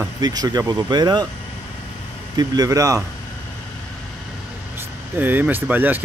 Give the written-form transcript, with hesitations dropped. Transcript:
Δείξω και από εδώ πέρα την πλευρά. Είμαι στην παλιά.